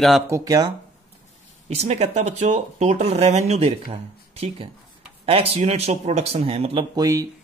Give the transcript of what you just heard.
आपको क्या इसमें कहता है बच्चों, टोटल रेवेन्यू दे रखा है, ठीक है, x units of production है, मतलब कोई।